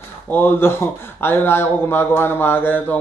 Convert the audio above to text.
Although, ayaw na ayaw ko gumagawa ng mga ganitong